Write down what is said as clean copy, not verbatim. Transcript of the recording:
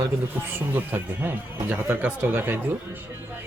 কিন্তু খুব সুন্দর থাকবে। হ্যাঁ, এই যে হাতার কাজটাও দেখাই দিও।